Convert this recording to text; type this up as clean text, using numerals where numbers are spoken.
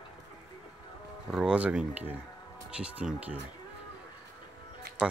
Розовенькие, чистенькие.